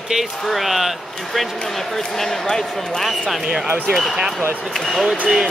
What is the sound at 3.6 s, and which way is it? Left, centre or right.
Speech, right.